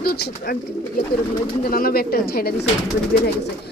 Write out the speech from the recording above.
Aunty ইয়ে করে নানা ব্যাগটা ছাইড়া দিছে, বের হয়ে গেছে।